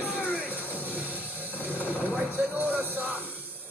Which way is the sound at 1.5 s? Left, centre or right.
Left.